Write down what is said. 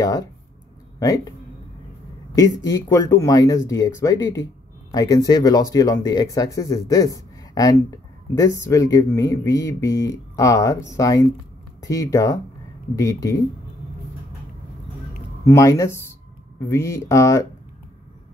Right, is equal to minus dx by dt. I can say velocity along the x-axis is this, and this will give me VBR sine theta dt minus VR.